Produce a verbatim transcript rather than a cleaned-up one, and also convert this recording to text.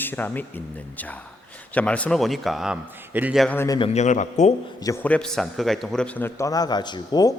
신실함이 있는 자. 자, 말씀을 보니까 엘리야가 하나님의 명령을 받고 이제 호렙산, 그가 있던 호렙산을 떠나가지고.